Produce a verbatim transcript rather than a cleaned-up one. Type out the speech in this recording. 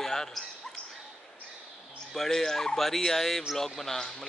यार, बड़े आए बारी आए व्लॉग बना।